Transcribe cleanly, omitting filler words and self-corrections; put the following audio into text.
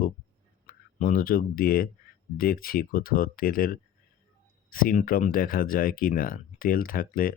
খুব মনোযোগ দিয়ে দেখছি কোথাও তেলের সিমটম দেখা যায় কি না। তেল থাকলে।